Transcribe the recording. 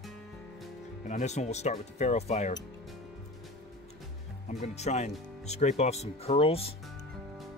And on this one, we'll start with the Ferrofire. I'm going to try and scrape off some curls.